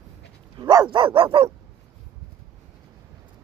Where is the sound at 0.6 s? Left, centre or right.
Right.